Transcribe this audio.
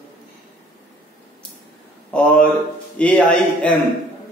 और AIM।